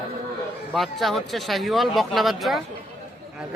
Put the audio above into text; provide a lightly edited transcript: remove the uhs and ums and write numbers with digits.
বাচ্চা হচ্ছে শাহিওয়াল বকনা বাচ্চা। আর।